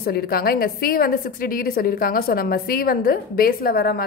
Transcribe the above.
சொல்லியிருக்காங்க. இங்கே சி வந்து 60 டிகிரி சொல்லியிருக்காங்க. ஸோ நம்ம சி வந்து பேஸில் வர மாதிரி.